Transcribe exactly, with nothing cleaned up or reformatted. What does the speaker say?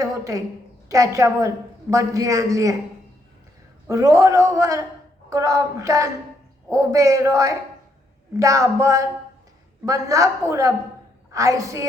होते त्याच्यावर बंदी आणली आहे. Roll over Crompton, Oberoi, Dabur, Manappuram, I C.